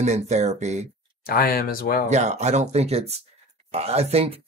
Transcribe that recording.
In therapy. I am as well. Yeah, I don't think it's, I think